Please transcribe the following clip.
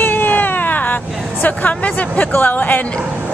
Yeah. So come visit Piccolo, and